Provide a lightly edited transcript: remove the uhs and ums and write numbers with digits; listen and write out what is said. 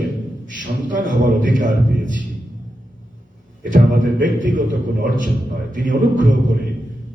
সন্তান হওয়ার অধিকার পেয়েছি। এটা আমাদের ব্যক্তিগত কোনো অর্জন নয়, তিনি অনুগ্রহ করে।